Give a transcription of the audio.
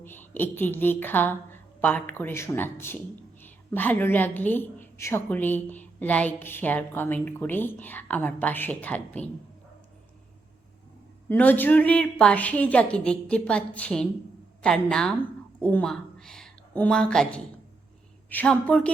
একটি লেখা পাঠ করে শোনাচ্ছি। ভালো লাগলে সকলে like, share, comment করে আমার পাশে থাকবেন। নজরুলের পাশে যাকে দেখতে পাচ্ছেন তার নাম উমা, উমা কাজী। সম্পর্কে।